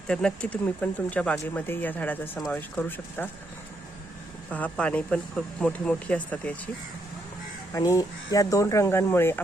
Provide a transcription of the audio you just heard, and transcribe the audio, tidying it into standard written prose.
तर नक्की तुम्ही पण तुमच्या बागेमध्ये या झाडाचा समावेश करू शकता. पहा, पाने पण खूप मोठी मोठी असतात याची आणि या दोन रंगांमुळे.